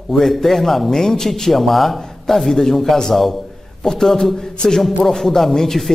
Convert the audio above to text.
O eternamente te amar da vida de um casal. Portanto, sejam profundamente felizes.